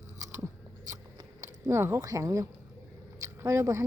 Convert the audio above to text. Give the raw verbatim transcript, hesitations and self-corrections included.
เนื้อเขาแข็งอยู่ เขาเลยบ่ทัน